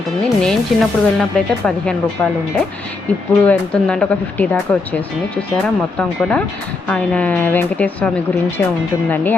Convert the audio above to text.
ఉంటుంది. నేను చిన్నప్పుడు వెళ్ళినప్పుడు అయితే 15 రూపాయలు ఉండే, ఇప్పుడు ఎంత ఉందంటే ఒక 50 దాకా వచ్చేసింది. చూసారా, మొత్తం కూడా ఆయన వెంకటేశ్వర స్వామి గురించే ఉంటుందండి.